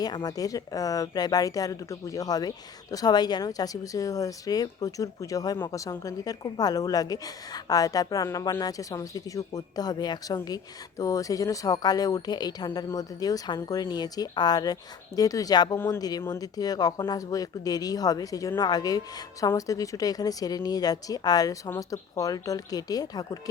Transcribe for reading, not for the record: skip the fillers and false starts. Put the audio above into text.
আমাদের প্রায় বাড়িতে আরও দুটো পুজো হবে। তো সবাই জানো চাষি ভুষি প্রচুর পুজো হয় মকর সংক্রান্তিতে, আর খুব ভালোও লাগে। আর তারপর রান্নাবান্না আছে, সমস্ত কিছু করতে হবে একসঙ্গেই। তো সেই জন্য সকালে উঠে এই ঠান্ডার মধ্যে দিয়েও স্নান করে নিয়েছি। আর যেহেতু যাবো মন্দিরে, মন্দির থেকে কখন আসবো একটু দেরিই হবে, সেই জন্য আগে সমস্ত কিছুটা এখানে সেরে নিয়ে যাচ্ছি। আর সমস্ত ফল টল কেটে ঠাকুরকে।